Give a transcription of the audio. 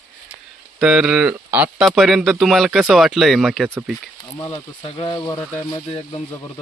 तर आत्तापर्यंत तुम्हाला कसं वाटलंय मक्याचं पीक? आम्हाला तर सगळ्या वराट्यामध्ये एकदम जबरदस्त.